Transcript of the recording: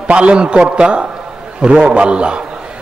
পালনকর্তা রব আল্লাহ।